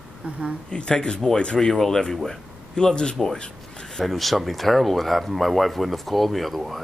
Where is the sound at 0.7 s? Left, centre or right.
Left.